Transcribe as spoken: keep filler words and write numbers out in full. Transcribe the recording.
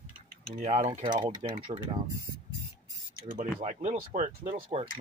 And yeah, I don't care. I'll hold the damn trigger down. Everybody's like, little squirts, little squirts.